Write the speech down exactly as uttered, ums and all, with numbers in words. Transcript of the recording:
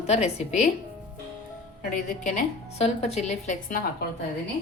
Recipe ನೋಡಿ. ಇದಕ್ಕೇ ಸ್ವಲ್ಪ ಚಿಲ್ಲಿ ಫ್ಲೇಕ್ಸ್ನ ಹಾಕ್ಕೊಳ್ತಾ ಇದ್ದೀನಿ.